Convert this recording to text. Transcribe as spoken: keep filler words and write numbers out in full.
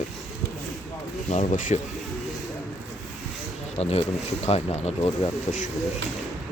Pınarbaşı sanıyorum su kaynağına doğru yaklaşıyoruz.